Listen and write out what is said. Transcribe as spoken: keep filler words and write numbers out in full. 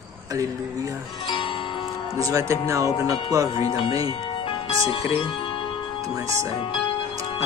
Aleluia. Deus vai terminar a obra na tua vida, amém? Você crê? Tu recebe.